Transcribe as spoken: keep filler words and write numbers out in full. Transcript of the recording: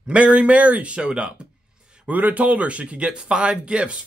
Mary Mary showed up. We would have told her she could get five gifts.